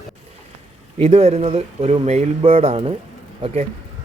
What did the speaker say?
ഇത് വരുന്നത് ഒരു മെയിൽ ബേർഡാണ്. ഓക്കെ.